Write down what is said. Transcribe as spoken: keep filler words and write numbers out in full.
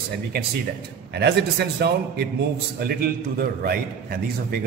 And we can see that. And as it descends down, it moves a little to the right, and these are figures.